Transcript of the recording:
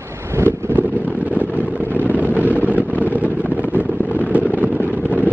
(no speech)